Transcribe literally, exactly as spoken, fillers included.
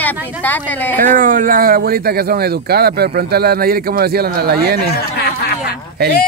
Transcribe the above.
Pero las abuelitas que son educadas, pero pregúntale a Nayeli cómo decía la, la Jenny. El